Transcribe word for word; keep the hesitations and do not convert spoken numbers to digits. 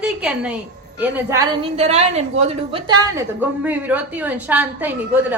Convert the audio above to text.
કે નહીં, એને જ્યારે નીંદર આવે ને એને ગોદડું બતાવે ને તો ગમે એવી રોતી હોય ને શાંત થઈને ગોદડા.